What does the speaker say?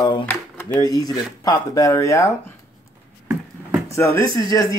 Very easy to pop the battery out. So this is just the